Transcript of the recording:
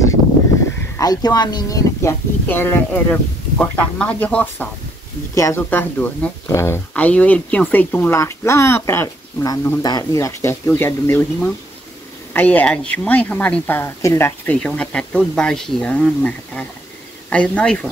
Aí tem uma menina aqui que ela gostava mais de roçado do que as outras duas, né? Aí ele tinha feito um lastro lá no da que hoje é do meu irmão. Aí ela disse: mãe, vamos limpar aquele lastro de feijão, já tá todo bagiando, mas já tá. Aí nós vamos.